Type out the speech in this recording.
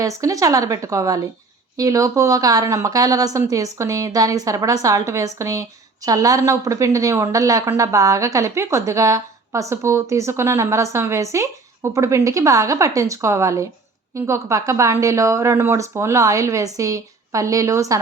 వేసుకుని చల్లారబెట్టుకోవాలి. ఈలోపు ఒక 6 నిమ్మకాయల రసం తీసుకుని దానికి సరిపడా సాల్ట్ వేసుకుని చల్లారిన ఉప్పుడు పిండిని ఉండలు లేకుండా బాగా కలిపి కొద్దిగా పసుపు, తీసుకున్న నిమ్మరసం వేసి ఉప్పుడు పిండికి బాగా పట్టించుకోవాలి. ఇంకొక పక్క బాండీలో 2-3 స్పూన్లు ఆయిల్ వేసి పల్లీలు,